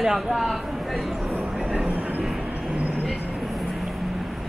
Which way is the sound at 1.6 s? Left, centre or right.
Right.